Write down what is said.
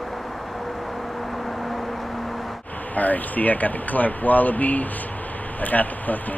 Alright, see, I got the Clark Wallabees. I got the fucking